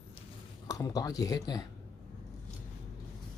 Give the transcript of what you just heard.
Không có gì hết nha.